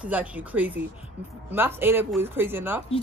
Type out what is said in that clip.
Is actually crazy. Maths A level is crazy enough.